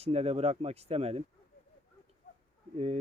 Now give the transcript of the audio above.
İçinde de bırakmak istemedim.